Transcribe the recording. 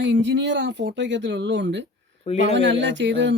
Engineer ആ ഫോട്ടോയ്ക്കകത്തിലുള്ളതുകൊണ്ട് അവനല്ല ചെയ്തതെന്ന്.